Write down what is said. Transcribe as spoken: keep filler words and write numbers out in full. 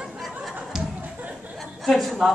Chen chung na.